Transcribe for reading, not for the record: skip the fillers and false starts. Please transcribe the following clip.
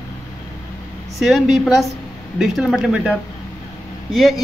7B plus digital multimeter. ये।